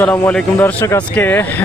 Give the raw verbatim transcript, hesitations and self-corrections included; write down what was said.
আসসালামু আলাইকুম দর্শক, আজকে।